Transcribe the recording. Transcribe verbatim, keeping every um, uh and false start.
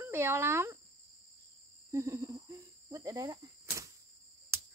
Béo lắm. Vứt ở đây đó.